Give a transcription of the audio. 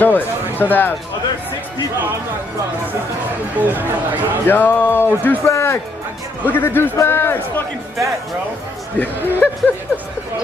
Show it. Show the abs. Oh, there's 6 people. Yo, douchebag! Look at the douchebag! It's fucking fat, bro.